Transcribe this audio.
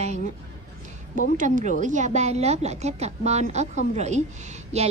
450 da 3 lớp, loại thép carbon, ốp không rỉ. Dài.